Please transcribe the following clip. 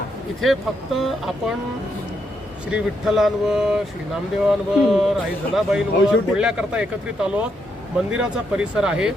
इथे फक्त आपण श्री विठ्ठलांवर, श्री नामदेवांवर, आई जनाबाईंवर बोलण्याकरता एकत्रित आलो. मंदिराचा परिसर आहे.